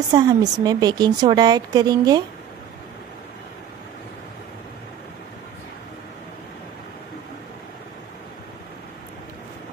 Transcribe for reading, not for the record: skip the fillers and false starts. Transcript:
सा हम इसमें baking soda add करेंगे।